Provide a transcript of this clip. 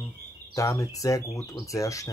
Damit sehr gut und sehr schnell.